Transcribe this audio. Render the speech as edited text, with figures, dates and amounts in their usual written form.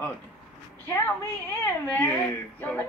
Count me in, man. Yeah, Yo, let